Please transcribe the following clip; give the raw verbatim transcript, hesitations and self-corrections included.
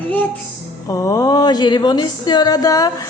Evet. Oo, jelibonu istiyor Ada.